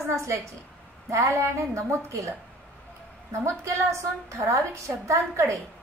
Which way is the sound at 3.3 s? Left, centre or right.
Right.